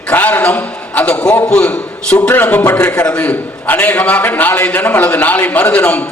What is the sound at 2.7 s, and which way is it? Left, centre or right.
A man's voice, centre.